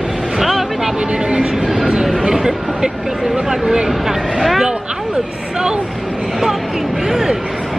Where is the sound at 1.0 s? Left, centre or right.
Right.